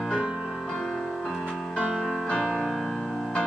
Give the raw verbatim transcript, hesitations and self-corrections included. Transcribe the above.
(no speech)